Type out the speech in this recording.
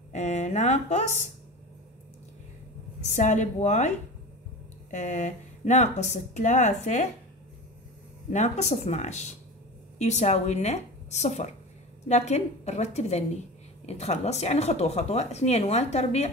ناقص سالب y ناقص 3 ناقص 12 يساوي لنا 0. لكن نرتب ذني نتخلص، يعني خطوة خطوة. 2 y تربيع.